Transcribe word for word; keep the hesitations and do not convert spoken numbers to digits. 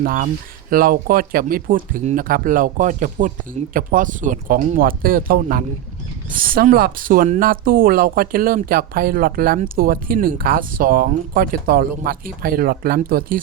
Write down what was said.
น้ำเราก็จะไม่พูดถึงนะครับ เราก็จะพูดถึงเฉพาะส่วนของมอเตอร์เท่านั้น สำหรับส่วนหน้าตู้เราก็จะเริ่มจาก pilot lamp ตัวที่ หนึ่ง ขา สอง ก็จะต่อลงมาที่ pilot lamp ตัวที่